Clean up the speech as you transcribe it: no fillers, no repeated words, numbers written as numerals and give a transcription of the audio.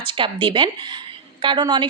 Cup দিবেন, কারণ অনেক।